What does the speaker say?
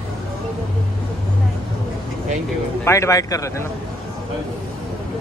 Thank you. Bite bite कर रहे थे ना।